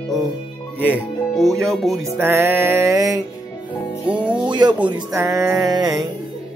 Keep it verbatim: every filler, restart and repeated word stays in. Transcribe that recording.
Ooh, yeah. Ooh, your booty stank. Ooh, your booty stank.